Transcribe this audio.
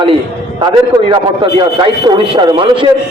তাদেরকেও নিরাপত্তা দেওয়ার দায়িত্ব উড়িষ্যার মানুষের।